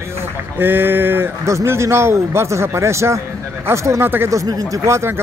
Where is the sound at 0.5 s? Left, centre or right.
Right.